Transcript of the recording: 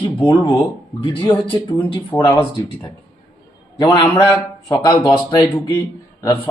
কি বলবো, বিডিও হচ্ছে 24 আওয়ার্স ডিউটি থাকে। যেমন আমরা সকাল 10টায় ঢুকি, রাত।